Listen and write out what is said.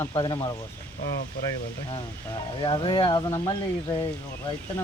ಸಂಪಾದನೆ ಮಾಡ್ಬೋದು ಸರ್. ಹಾಂ, ಪರವಾಗಿಲ್ಲ ರೀ. ಹಾಂ, ಅದು ನಮ್ಮಲ್ಲಿ ಇದು ರೈತನ.